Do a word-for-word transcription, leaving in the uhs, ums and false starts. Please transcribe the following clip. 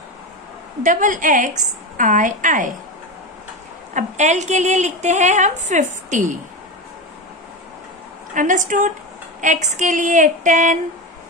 Double X I I. अब L के लिए लिखते हैं हम fifty. Understood? X के लिए टेन।